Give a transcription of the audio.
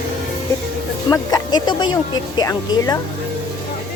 Ito ba yung 50 ang kilo?